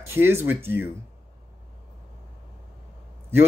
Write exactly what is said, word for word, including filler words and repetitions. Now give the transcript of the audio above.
Kids with you, your